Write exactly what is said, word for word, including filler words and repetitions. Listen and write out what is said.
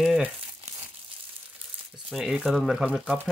इसमें एक अदद मेरे ख्याल में कप।